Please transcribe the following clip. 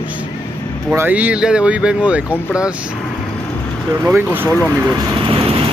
Por ahí el día de hoy vengo de compras, pero no vengo solo, amigos.